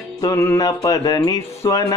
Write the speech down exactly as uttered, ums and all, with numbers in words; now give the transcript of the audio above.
తున్న పద నిస్వన.